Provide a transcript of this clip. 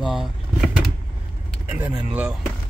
Lock, and then in low.